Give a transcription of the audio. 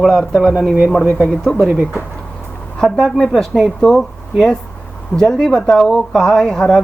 ಅರ್ಥಗಳನ್ನು ನೀವೇನು ಮಾಡಬೇಕಾಗಿತ್ತು? ಬರಿಬೇಕು. 14ನೇ ಪ್ರಶ್ನೆ ಇತ್ತು, ಎಸ್, ಜಲ್ದಿ ಬತಾವೋ ಕಹಾ ಹೈ ಹರಾ.